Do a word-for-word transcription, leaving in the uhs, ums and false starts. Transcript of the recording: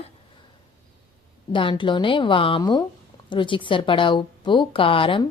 దాంట్లోనే వాము, రుచికి సరిపడా ఉప్పు, కారం.